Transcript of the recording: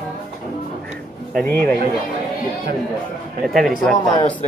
何言えばいいの？食べてしまった。